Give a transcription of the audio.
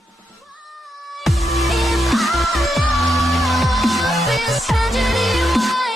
If our love is tragedy, why?